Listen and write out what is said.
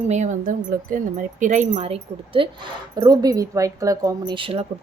வந்து உங்களுக்கு இந்த மாதிரி பிறை மாதிரி கொடுத்து Ruby with white colour காம்பினேஷனில்.